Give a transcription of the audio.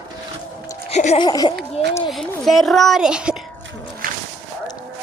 G, bu ne? Ferrari.